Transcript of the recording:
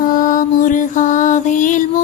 முருகா வேல்.